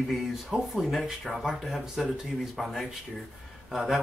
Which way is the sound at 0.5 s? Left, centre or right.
Centre.